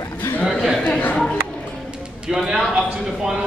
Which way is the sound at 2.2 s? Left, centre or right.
Centre.